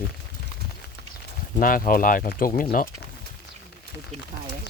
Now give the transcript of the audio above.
นาเขาหลายเขาจกเมียนเนาะ เป็นไฟเลย